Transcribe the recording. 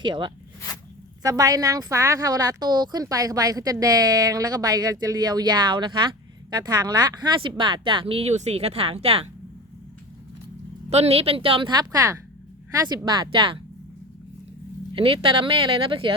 ขียวอะ สบายนางฟ้าค่ะเวลาโตขึ้นไปใบเขาจะแดงแล้วก็ใบก็จะเรียวยาวนะคะ กระถางละ50 บาทจ้ะมีอยู่4กระถางจ้ะ ต้นนี้เป็นจอมทัพค่ะ50 บาทจ้ะ อันนี้ตะละแม่เลยนะป้าเขียว